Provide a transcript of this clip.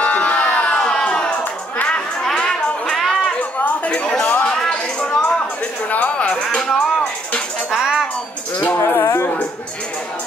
Của nó mà. Của nó.